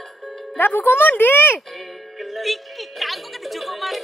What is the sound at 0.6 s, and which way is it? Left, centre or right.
Speech, left.